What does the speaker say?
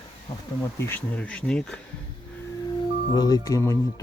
Автоматичний ручник, великий монітор.